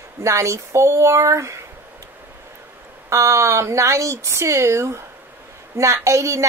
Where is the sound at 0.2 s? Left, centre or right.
Right.